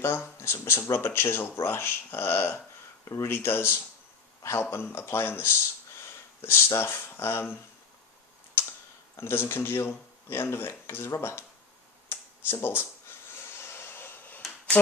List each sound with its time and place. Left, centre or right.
0.0 s a man's voice: left
9.1 s speech: left
12.1 s a sound: left